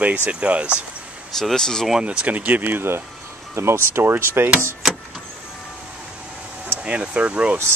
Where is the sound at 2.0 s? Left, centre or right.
Right.